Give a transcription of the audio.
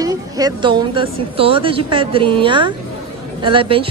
Redonda, assim, toda de pedrinha. Ela é bem